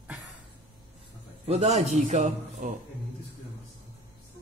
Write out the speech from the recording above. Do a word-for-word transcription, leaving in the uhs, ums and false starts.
Vou dar uma dica, ó. ó. É muita exclamação.